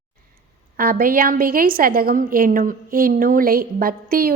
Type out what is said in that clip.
அபயாம்பிகை சதகம் என்னும் இந்நூலை பக்தியுடன்.